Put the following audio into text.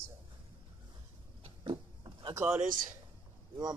I call this.